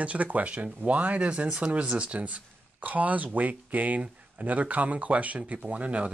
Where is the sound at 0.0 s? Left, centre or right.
Right.